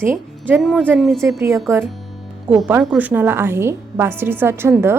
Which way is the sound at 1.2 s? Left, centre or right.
Centre.